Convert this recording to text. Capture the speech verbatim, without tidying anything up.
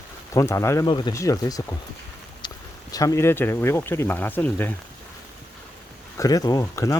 돈 다 날려먹었던 시절도 있었고 참 이래저래 우여곡절이 많았었는데 그래도 그나마.